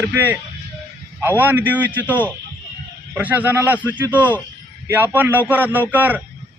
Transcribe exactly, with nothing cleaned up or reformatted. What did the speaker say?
तर्फे आव्हान देऊ इच्छितो, प्रशासनाला सूचितो की आपण लवकरात लवकर.